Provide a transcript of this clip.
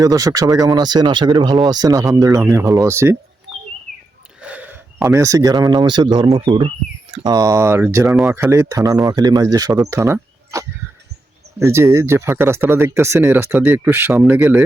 প্রিয় দর্শক, সবাই কেমন আছেন? আশা করি ভালো আছেন। আলহামদুলিল্লাহ আমি ভালো আছি। আমি আছি, গ্রামের নাম হচ্ছে ধর্মপুর, আর জেলা নোয়াখালী, থানা নোয়াখালী, মাইজদী সদর থানা। এই যে যে ফাঁকা রাস্তাটা দেখতেছেন, এই রাস্তা দিয়ে একটু সামনে গেলে